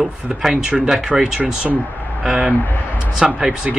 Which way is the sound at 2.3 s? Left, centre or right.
Right.